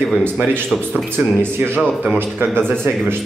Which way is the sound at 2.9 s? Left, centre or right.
Right.